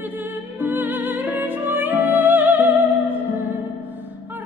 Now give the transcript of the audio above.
Demeure joyeuse.